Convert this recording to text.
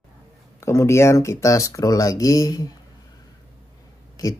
Kemudian kita scroll lagi. Kita